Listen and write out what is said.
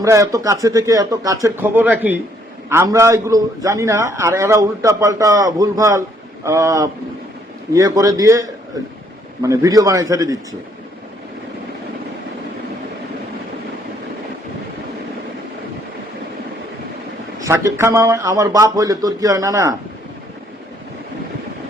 আমরা এত কাছে থেকে এত কাছের খবর রাখি, আমরা এগুলো জানি না, আর এরা উল্টা পাল্টা ভুলভাল ইয়ে করে দিয়ে মানে ভিডিও বানাই ছেড়ে দিচ্ছে। শাকিব খান আমার বাপ হইলে তোর কি হয় না? না।